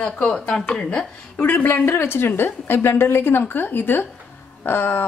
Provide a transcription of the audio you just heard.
ഒക്കെ തണുത്തിട്ടുണ്ട്. ഇവിടെ ഒരു ബ്ലെൻഡർ വെച്ചിട്ടുണ്ട്. ഈ ബ്ലെൻഡറിലേക്ക് നമുക്ക് ഇത്